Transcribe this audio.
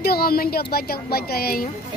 Jangan mencoba-coba.